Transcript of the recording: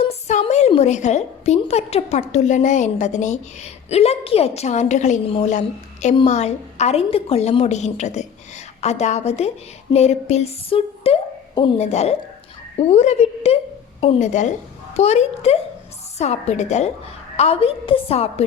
சமையல் முறைகள் பின்பற்றப்பட்டுள்ளன என்பதனை இலக்கிய சான்றுகளின் மூலம் எம்மால் அறிந்து கொள்ள முடிகின்றது. அதாவது நெருப்பில் சுட்டு உண்ணுதல், ஊறவிட்டு உண்ணுதல், பொரித்து சாப்பிடுதல், அவித்து சாப்பிடுதல்.